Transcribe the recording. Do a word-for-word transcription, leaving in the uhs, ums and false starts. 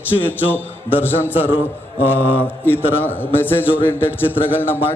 ಹೆಚ್ಚು ಹೆಚ್ಚು ದರ್ಶನ್ ಸರ್ ಈ ಥರ ಮೆಸೇಜ್ ಓರಿಯೆಂಟೆಡ್ ಚಿತ್ರಗಳನ್ನ ಮಾಡಿ.